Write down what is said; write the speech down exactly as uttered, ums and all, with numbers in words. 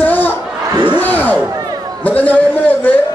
Wow, muthenya wa ũmũthĩ.